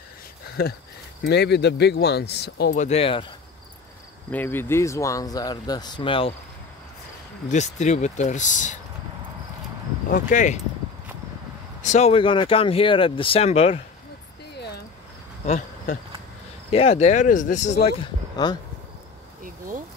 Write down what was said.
Maybe the big ones over there. Maybe these ones are the smell distributors. Okay, so we're gonna come here at December. What's there? Huh? Yeah, there is. This is like, huh? Igloo?